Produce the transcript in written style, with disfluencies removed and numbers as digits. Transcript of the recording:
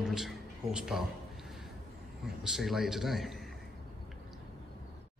Horsepower. We'll see you later today.